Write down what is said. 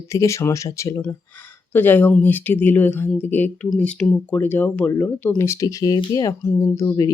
থেকে সমস্যা ছিল না। তো যাই হোক, মিষ্টি দিল এখান থেকে, একটু মিষ্টি মুখ করে যাও বললো। তো মিষ্টি খেয়ে দিয়ে এখন কিন্তু বেরিয়ে।